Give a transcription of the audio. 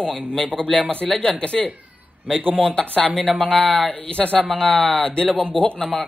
May problema sila dyan kasi may kumontak sa amin ng mga isa sa mga dilawang buhok ng mga